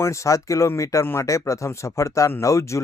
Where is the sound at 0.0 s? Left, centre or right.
Left.